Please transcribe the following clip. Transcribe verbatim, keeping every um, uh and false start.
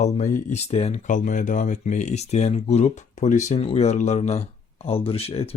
Kalmayı isteyen, kalmaya devam etmeyi isteyen grup polisin uyarılarına aldırış etmedi.